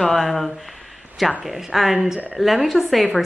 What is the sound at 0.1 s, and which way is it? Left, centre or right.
Speech, centre.